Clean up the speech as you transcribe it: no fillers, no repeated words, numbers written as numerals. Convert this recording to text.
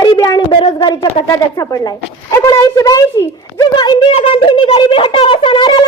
गरिबी आणि बेरोजगारीच्या कचाट्यात सापडलाय. 1982 जेव्हा इंदिरा गांधींनी गरिबी हटाव असा नारा.